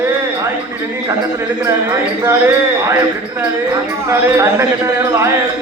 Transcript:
நாய்க்குட்டி ரெண்டையும் கக்கத்துல எடுக்கிறாரு. வாயை கட்டினாரு. கண்ணை கட்டினாரு. வாயை.